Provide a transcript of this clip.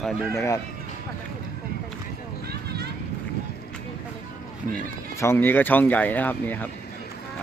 อันนี้นะครับ นี่ช่องนี้ก็ช่องใหญ่นะครับนี่ครับ